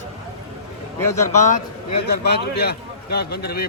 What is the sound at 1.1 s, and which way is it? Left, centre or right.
Speech, left.